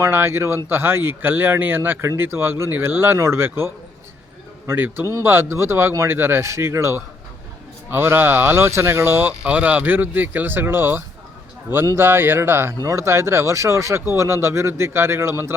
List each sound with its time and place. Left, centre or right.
0.0 s speech: right
9.4 s speech: centre; by 15.5 s right